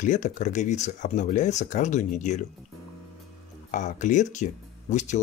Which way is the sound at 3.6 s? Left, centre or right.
Left.